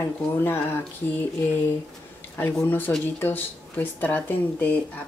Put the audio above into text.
Alguna aquí, algunos hoyitos, pues traten de